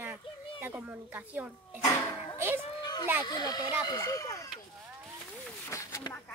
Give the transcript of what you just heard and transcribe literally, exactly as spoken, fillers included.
La comunicación, etcétera. Es la equinoterapia.